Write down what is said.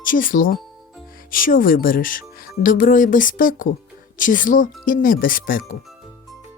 чи зло. Що вибереш? Добро і безпеку чи зло і небезпеку?